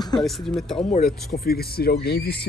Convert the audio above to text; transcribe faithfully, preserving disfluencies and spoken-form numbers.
Parece de metal, amor. Eu desconfio que seja alguém vestido.